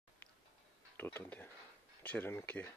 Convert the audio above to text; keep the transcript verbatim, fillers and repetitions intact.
Тут один черенки.